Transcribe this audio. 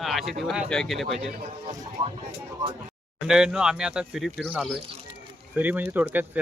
असे दिवस एन्जॉय केले पाहिजे. मंडळींनो, आम्ही आता फेरी फिरून आलोय. फेरी म्हणजे थोडक्यात.